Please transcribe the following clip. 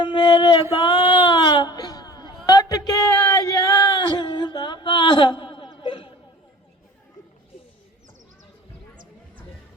મેરે બા, લૌટ કે આજા બાપા.